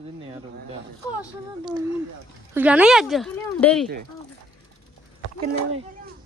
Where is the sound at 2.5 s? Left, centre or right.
Centre.